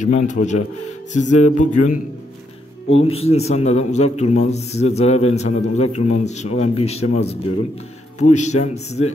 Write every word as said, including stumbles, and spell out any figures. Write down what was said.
Ercüment Hoca. Sizlere bugün olumsuz insanlardan uzak durmanız, size zarar veren insanlardan uzak durmanız için olan bir işlemi hazırlıyorum. Bu işlem size